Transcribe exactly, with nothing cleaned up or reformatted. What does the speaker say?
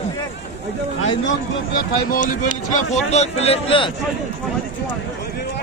Qaynoq kofe, qaymoqli bo'lishgan xot-dog, biletlar.